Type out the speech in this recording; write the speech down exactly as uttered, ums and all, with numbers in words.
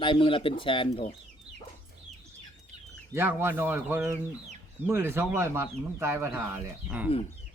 ได้มือละเป็นแสนพอ ยากว่าน้อยคนมือละสองร้อยมัดมันตายปัญหาเลย อืม อืม.